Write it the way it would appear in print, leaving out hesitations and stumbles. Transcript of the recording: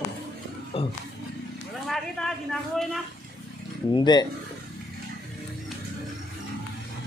Walang nakita, ginagawa na. Hindi.